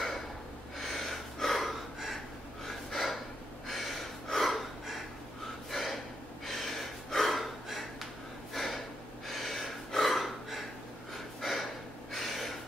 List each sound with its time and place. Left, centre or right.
0.7 s a sound: centre
2.9 s gasp: centre
3.6 s snort: centre
5.7 s gasp: centre
12.1 s gasp: centre